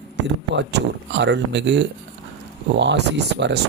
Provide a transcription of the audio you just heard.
திருப்பாச்சூர் அருள்மிகு வாசீஸ்வர.